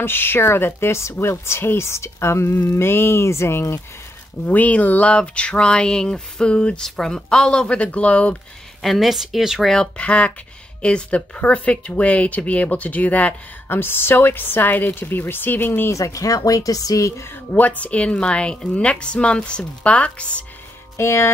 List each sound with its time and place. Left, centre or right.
0.0 s speech: left
4.5 s speech: left
8.8 s speech: centre
9.9 s speech: left
13.7 s a woman's voice: left
15.9 s speech: left
17.5 s speech: left
21.0 s speech: left